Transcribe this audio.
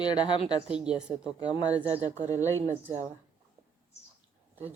પેડા હામટા થઈ ગયા છે, તો કે અમારે જાજા ઘરે લઈને જ જવા. તો.